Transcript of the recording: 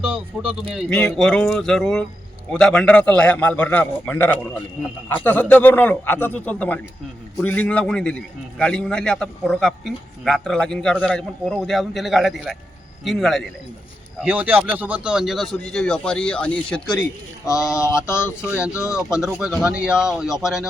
कुठं तुम्ही? मी वरुळ जरूळ उद्या भंडारा चालला, ह्या माल भरणार, भंडारा भरून आलो मी. आता सध्या भरून आलो, आता उचलतो माल मी. पुरी लिंगला कोणी दिली मी गाडी घेऊन आली. आता पोरं कापतीन, रात्र लागीन का अर्धा रात्री, पण पोरं उद्या अजून त्याला गाड्या दिलाय, तीन गाड्या दिल्या. हे होते आपल्यासोबत अंजनगाव सुर्जीचे व्यापारी आणि शेतकरी. आताच यांचं 15 रुपये घराने या व्यापाऱ्यानं.